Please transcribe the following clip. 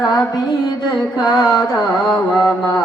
নবী দেখা দাও।